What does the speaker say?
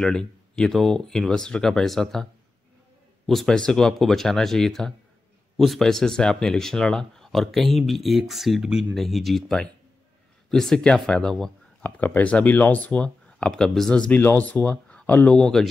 लड़ी? ये तो इन्वेस्टर का पैसा था, उस पैसे को आपको बचाना चाहिए था। उस पैसे से आपने इलेक्शन लड़ा और कहीं भी एक सीट भी नहीं जीत पाई। तो इससे क्या फ़ायदा हुआ? आपका पैसा भी लॉस हुआ, आपका बिजनेस भी लॉस हुआ और लोगों का।